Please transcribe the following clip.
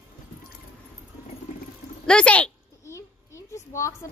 Lucy! Eve just walks up.